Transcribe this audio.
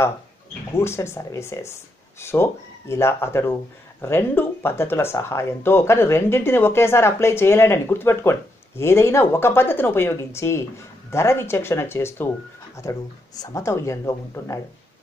Goods and services. So ఇలా అతడు రెండు పద్ధతుల సహాయంతో, కానీ రెండింటిని ఒకేసారి అప్లై చేయలేడని గుర్తుపెట్టుకోండి. ఏదైనా ఒక పద్ధతిని ఉపయోగించి ధర విచక్షణ చేస్తూ అతడు సమతౌల్యంలో ఉంటున్నాడు.